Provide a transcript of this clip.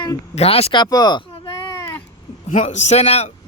ઘાસ કાપો. સેના.